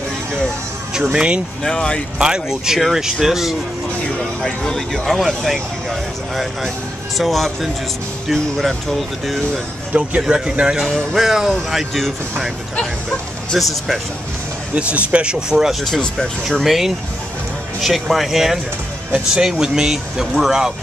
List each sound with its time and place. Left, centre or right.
1.1 s speech: right
1.6 s speech: centre
2.1 s speech: centre
4.2 s speech: centre
10.2 s speech: centre
13.6 s speech: centre
14.8 s speech: right
15.7 s speech: centre
19.1 s speech: centre